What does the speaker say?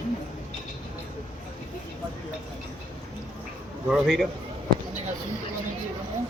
જોડો થઈ રહ્યો.